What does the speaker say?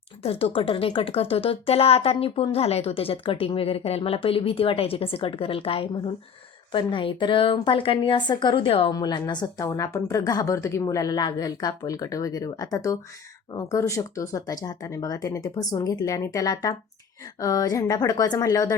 तर तो कटरने कट करतोय तो, त्याला आता निपुण झाला आहे तो त्याच्यात कटिंग वगैरे करायला. मला पहिली भीती वाटायची कसं कट करेल काय म्हणून, पण नाही. तर पालकांनी असं करू द्यावं मुलांना स्वतःहून. आपण घाबरतो की मुलाला लागेल, कापल कट वगैरे. आता तो करू शकतो स्वतःच्या हाताने. बघा, त्याने ते फसवून घेतले आणि त्याला आता झेंडा फडकवायचा म्हणल्यावर.